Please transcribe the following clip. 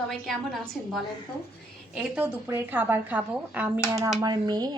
সবাই কেমন আছেন বলেন তো? এই তো দুপুরের খাবার খাবো আমি আর আমার মেয়ে।